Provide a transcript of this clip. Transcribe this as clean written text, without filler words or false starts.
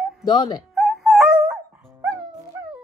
ダメ。